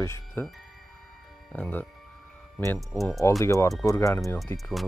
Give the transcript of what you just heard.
Qo'yishibdi. Endi men u oldiga borib ko'rganim yo'q tikkuni.